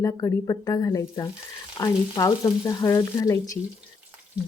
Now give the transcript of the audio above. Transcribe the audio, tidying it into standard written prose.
कढीपत्ता घालायचा आणि पाव चमचा हळद घालायची.